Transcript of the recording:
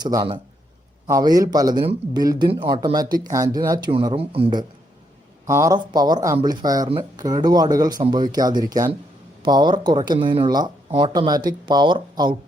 താണ്. അവയിൽ പലതിനും built-in automatic antenna ട്യൂണറും ഉണ്ട്. RF power ആംപ്ലിഫയറിന് കേടുപാടുകൾ സംഭവിക്കാതിരിക്കാൻ പവർ കുറയ്ക്കുന്നതിനുള്ള automatic power out.